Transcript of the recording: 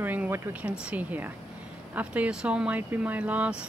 What we can see here. After you saw might be my last